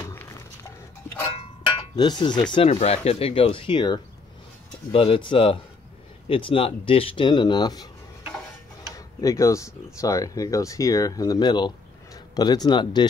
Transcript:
This is a center bracket. It goes here, but it's not dished in enough. It goes, sorry, it goes here in the middle, but it's not dished.